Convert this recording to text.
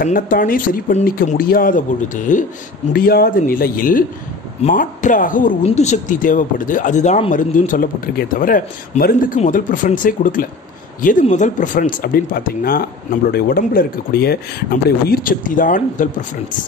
தன்னைத்தானே சரி பண்ணிக்க முடியாத பொழுது, முடியாத நிலையில் மாற்றாக ஒரு உந்து சக்தி தேவைப்படுது. அதுதான் மருந்துன்னு சொல்லப்பட்டிருக்கே தவிர மருந்துக்கு முதல் ப்ரிஃபரன்ஸே கொடுக்கல. எது முதல் ப்ரிஃபரன்ஸ் அப்படின்னு பார்த்தீங்கன்னா, நம்மளுடைய உடம்புல இருக்கக்கூடிய நம்முடைய உயிர் சக்தி தான் முதல் ப்ரிஃபரன்ஸ்.